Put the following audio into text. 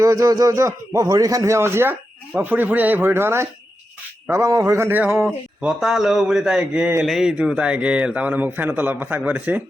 যো যো যো, মই ভৰিখন ধুই আহোঁ জীয়া। মই ফুৰি ফুৰি আহি ভৰি ধোৱা নাই। ৰ'বা, মই ভৰিখন ধুই আহোঁ। বতাহ লওঁ বুলি তাই গেল, সেইটো তাই গেল। তাৰমানে মোক ফেনৰ তলত থাকিব দিছে।